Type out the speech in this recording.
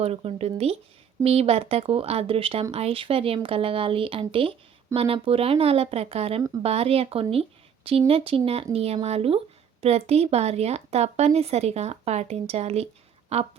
కోరుకుంటుంది. మీ భర్తకు అదృష్టం, ఐశ్వర్యం కలగాలి అంటే మన పురాణాల ప్రకారం భార్య కొన్ని చిన్న చిన్న నియమాలు ప్రతి భార్య తప్పనిసరిగా పాటించాలి. అప్పుడు.